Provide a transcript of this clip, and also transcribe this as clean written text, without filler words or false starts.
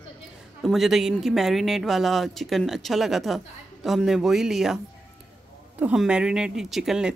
तो मुझे तो इनकी मैरिनेट वाला चिकन अच्छा लगा था, तो हमने वही लिया। तो हम मैरिनेटेड चिकन लेते।